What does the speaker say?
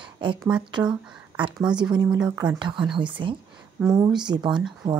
একমাত্ৰ আত্মজীৱনীমূলক গ্ৰন্থখন হৈছে মোৰ জীৱন।